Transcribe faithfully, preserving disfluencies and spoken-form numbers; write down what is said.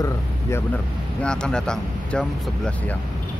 Ya bener, yang akan datang jam sebelas siang.